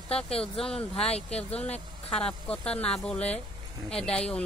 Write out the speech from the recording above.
তা কেউ যেমন ভাই, কেউ যেমন খারাপ কথা না বলে, এটাই।